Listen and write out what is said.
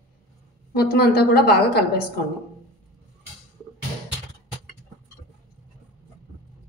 మొత్తం అంతా కూడా బాగా కలిపేసుకోండి.